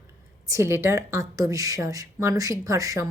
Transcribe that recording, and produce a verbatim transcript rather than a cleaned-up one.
ছেলেটার আত্মবিশ্বাস, মানসিক ভারসাম্য।